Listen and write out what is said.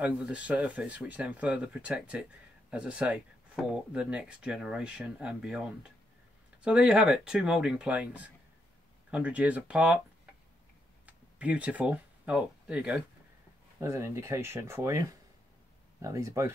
Over the surface, which then further protect it, as I say, for the next generation and beyond. So there you have it, two moulding planes, 100 years apart. Beautiful. Oh, there you go. There's an indication for you. Now these are both